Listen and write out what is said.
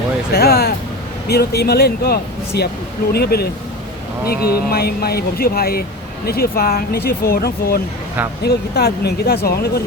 แต่ถ้ามีดนตรีมาเล่นก็เสียบรูนี้เข้าไปเลย นี่คือไมค์ผมชื่อไพนี่ชื่อฟางนี่ชื่อโฟนน้องโฟน ครับ นี่ก็กีตาร์หนึ่งกีตาร์สองแล้วก็